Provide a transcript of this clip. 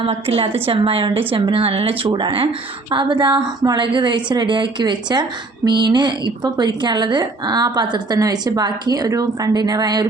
വക്കില്ലാത്ത ചെമ്പായതുകൊണ്ട് ചെമ്പിന് നല്ല ചൂടാണ്. അപ്പോൾ ഇതാ മുളക് വേവിച്ച് റെഡിയാക്കി വെച്ച മീൻ ഇപ്പോൾ പൊരിക്കാനുള്ളത് ആ പാത്രത്തിൽ തന്നെ വെച്ച് ബാക്കി ഒരു കണ്ടെയ്നറായ ഒരു